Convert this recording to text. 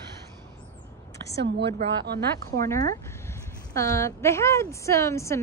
Some wood rot on that corner. They had some